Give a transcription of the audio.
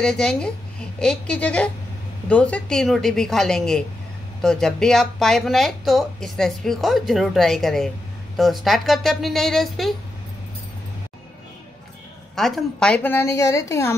रह जाएंगे, एक की जगह 2 से 3 रोटी भी खा लेंगे। तो जब भी आप पाए बनाएं तो इस रेसिपी को ज़रूर ट्राई करें। तो स्टार्ट करते हैं अपनी नई रेसिपी। आज हम पाए बनाने जा रहे हैं। तो यहाँ।